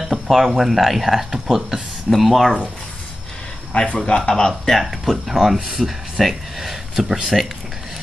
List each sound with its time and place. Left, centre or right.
0.0 s speech: centre
2.0 s speech: centre
3.7 s speech: left
4.6 s speech: centre